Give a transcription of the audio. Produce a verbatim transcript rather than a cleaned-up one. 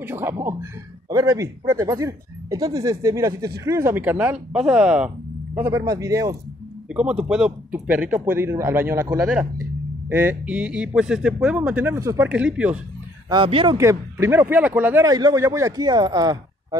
Mucho jamón. A ver, baby, apúrate, vas a ir. Entonces, este, mira, si te suscribes a mi canal, vas a, vas a ver más videos de cómo tu, puedo, tu perrito puede ir al baño a la coladera. Eh, y, y pues, este, podemos mantener nuestros parques limpios. Ah, vieron que primero fui a la coladera y luego ya voy aquí a, a,